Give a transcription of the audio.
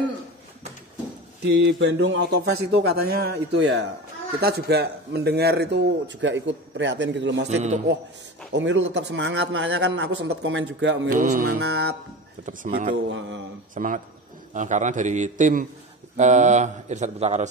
Di Bandung Autofest itu katanya itu ya, kita juga mendengar itu juga ikut prihatin gitu loh, maksudnya gitu, oh Om Irul tetap semangat, makanya kan aku sempat komen juga Om Irul semangat, tetap semangat gitu. Semangat. Karena dari tim Irsyad Putra.